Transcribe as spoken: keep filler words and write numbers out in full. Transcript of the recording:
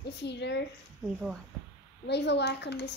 If you do, Leave a like. Leave a like on this.